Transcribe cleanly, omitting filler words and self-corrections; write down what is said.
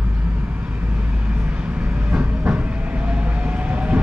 (no speech)